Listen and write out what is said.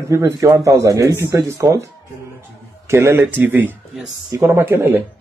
People ifike 1000. Your YouTube page is called Kelele TV. Yes. Iko na makelele?